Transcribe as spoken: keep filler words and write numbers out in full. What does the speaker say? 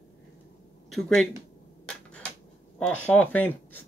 Two great uh, Hall of Fame.